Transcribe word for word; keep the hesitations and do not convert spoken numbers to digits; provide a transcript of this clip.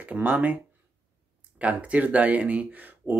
الكمامة كان كتير ضايقني.